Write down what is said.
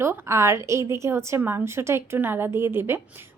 আর এইদিকে হচ্ছে মাংসটা একটু নাড়া দিয়ে দিবে।